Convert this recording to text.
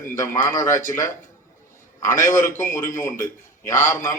இந்த மாநகராட்சியில் அனைவருக்கும் உரிமை உண்டு. யாருனாலும்.